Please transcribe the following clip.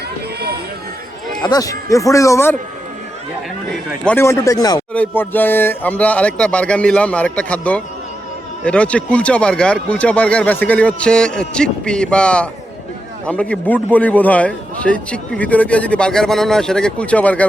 Adarsh, your food is over. What you want to take now? এই পর্যায়ে আমরা আরেকটা বার্গার নিলাম, আরেকটা খাদ্য। এটা হচ্ছে kulcha burger. Kulcha burger basically হচ্ছে চিকপি, বা আমরা কি বুট বলি বোধ হয়, সেই চিকপি ভিতরে দিয়ে যদি বার্গার বানানো হয় সেটাকে কুলচা বার্গার।